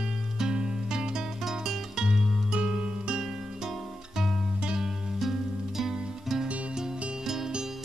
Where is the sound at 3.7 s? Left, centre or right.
Centre.